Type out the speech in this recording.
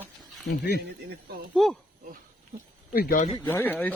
Sige. Init-init pa oh. Woo! Uy, gagi, gagi. Ay.